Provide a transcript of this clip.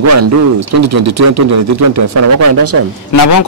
Go and do 2022, 2023, 2024 nabo okogenda osome. Nabo.